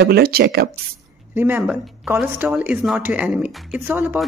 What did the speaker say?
Regular checkups. Remember, cholesterol is not your enemy. It's all about